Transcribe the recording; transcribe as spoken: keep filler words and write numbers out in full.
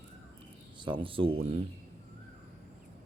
สองศูนย์